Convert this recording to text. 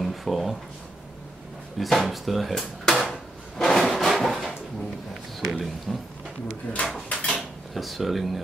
For this hamster had swelling. Huh? Has swelling.